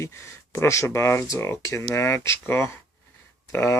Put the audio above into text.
Proszę bardzo, okieneczko. Tak.